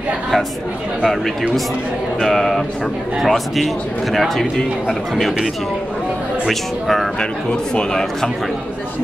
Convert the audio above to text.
Has reduced the porosity, connectivity, and permeability, which are very good for the concrete.